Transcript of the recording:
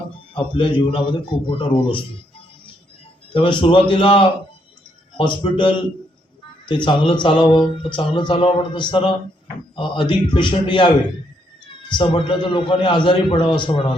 आपल्या जीवनामध्ये खूप मोठा रोल असतो. त्यामुळे सुरुवातीला हॉस्पिटल ते चांगलं चालावं, तर चांगलं चालावं म्हणत असताना अधिक पेशंट यावे असं म्हटलं तर लोकांनी आजारी पडावं असं म्हणावं.